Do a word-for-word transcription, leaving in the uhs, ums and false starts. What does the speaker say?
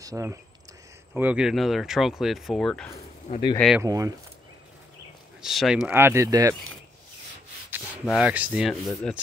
So I will get another trunk lid for it. I do have one. It's a shame I did that by accident, but that's.